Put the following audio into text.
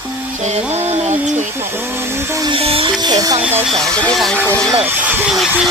所以呢，来吹它一下，可以放在小一个地方，不会热死。